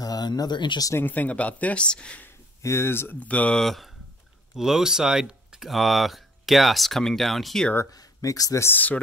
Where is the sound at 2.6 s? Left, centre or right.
Left.